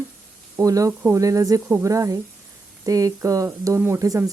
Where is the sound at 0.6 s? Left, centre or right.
Right.